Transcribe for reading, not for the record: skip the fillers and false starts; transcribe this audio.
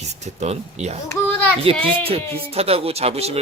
비슷했던 야 누구보다 이게 제일 비슷하다고 자부심을.